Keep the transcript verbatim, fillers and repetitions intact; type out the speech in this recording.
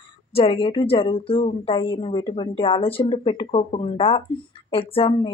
జరిగేటివి జరుగుతూ ఉంటాయి. నువ్వు ఎటువంటి ఆలోచనలు పెట్టుకోకుండా ఎగ్జామ్.